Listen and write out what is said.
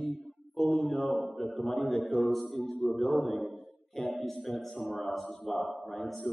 We fully know that the money that goes into a building can't be spent somewhere else as well, right? So